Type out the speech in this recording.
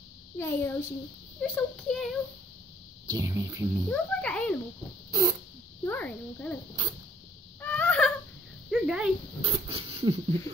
Yeah, Yoshi. You're so cute. Get away from me. You look like an animal. You are an animal, kind of. Ah, you're gay.